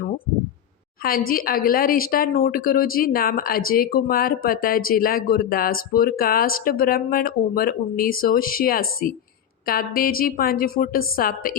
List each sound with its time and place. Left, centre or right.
1.3 s a woman's voice: left